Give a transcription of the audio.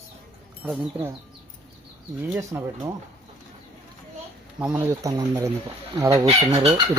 అక్కడ దింపిన. ఏం చేస్తున్నావు పెట్టు నువ్వు? మమ్మల్ని చూస్తాను అందరు ఎందుకు ఆడ కూర్చున్నారు.